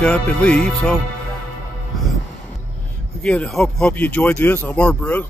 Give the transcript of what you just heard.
Up and leave. So again, I hope you enjoyed this. I'm Art Brooks.